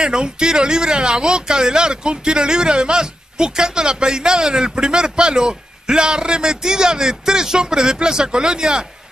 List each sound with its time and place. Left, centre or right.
0.0 s speech: centre